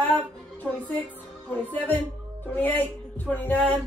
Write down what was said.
26, 27, 28, 29,